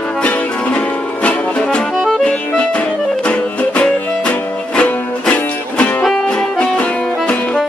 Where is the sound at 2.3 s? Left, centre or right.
Left.